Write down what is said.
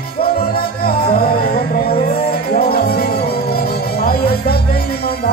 Solo la Solo llegó otra vez y ahora sí. Ahí está que me manda.